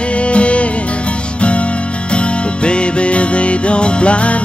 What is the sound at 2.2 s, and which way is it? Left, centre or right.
Music, left.